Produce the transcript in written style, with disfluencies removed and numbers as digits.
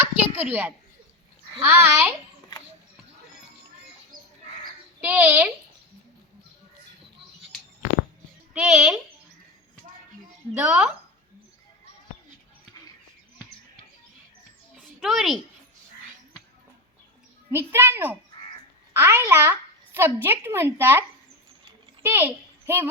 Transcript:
वाक्य करूयात. I tell the story. मित्रांनो, आयला सब्जेक्ट म्हणतात, टेल हे.